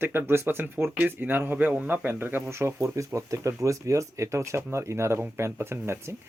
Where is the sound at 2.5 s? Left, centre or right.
Right.